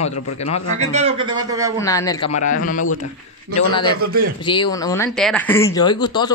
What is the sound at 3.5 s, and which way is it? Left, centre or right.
Speech, centre.